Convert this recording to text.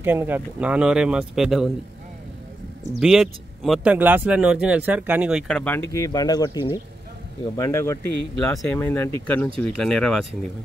ఎందుకు నా నోరే మస్తు పెద్దగా ఉంది. బిహెచ్ మొత్తం గ్లాసులన్నీ ఒరిజినల్ సార్. కానీ ఇగో ఇక్కడ బండికి బండ కొట్టింది. ఇక బండ కొట్టి గ్లాస్ ఏమైందంటే ఇక్కడ నుంచి ఇట్లా నెరవాసింది.